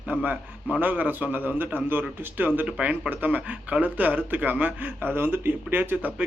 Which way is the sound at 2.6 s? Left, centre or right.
Centre.